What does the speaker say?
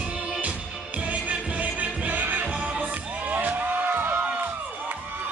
Baby, baby, baby, mama.